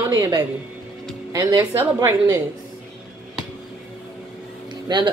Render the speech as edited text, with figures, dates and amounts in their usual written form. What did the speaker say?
On in, baby. And they're celebrating this. Now, the